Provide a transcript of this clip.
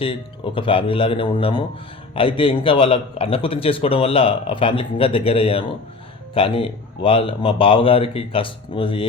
ఒక ఫ్యామిలీ లాగానే ఉన్నాము. అయితే ఇంకా వాళ్ళ అన్న కూతురు చేసుకోవడం వల్ల ఆ ఫ్యామిలీకి ఇంకా దగ్గర అయ్యాము. కానీ వాళ్ళ మా బావగారికి.